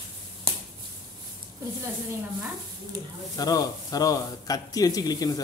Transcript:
ஃப்ரிட்ஜில் வச்சுருந்தீங்களாம்மா? சரோ சரோ, அது கத்தி வச்சு கிழிக்கணும்.